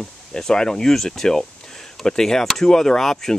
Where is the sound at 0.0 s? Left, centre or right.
Centre.